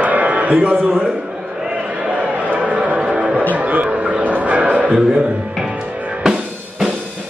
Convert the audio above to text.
Are you guys all ready? Here we go then.